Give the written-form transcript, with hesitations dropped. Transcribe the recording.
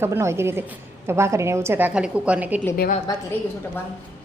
ખબર ન હોય કે રીતે. તો ભાખરીને એવું છે, તો આ ખાલી કુકરને કેટલી બે બાકી રહી ગયું છૂટકવાનું.